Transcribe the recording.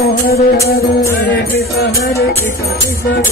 Hare Hare. Hare Krishna, Hare Krishna, Krishna.